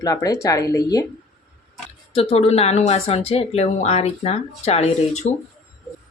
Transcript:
આપણે ચાળી લઈએ. તો થોડું નાનું વાસણ છે એટલે હું આ રીતના ચાળી રહી છું.